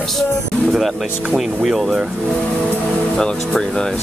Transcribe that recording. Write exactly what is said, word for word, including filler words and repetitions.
Look at that nice clean wheel there. That looks pretty nice.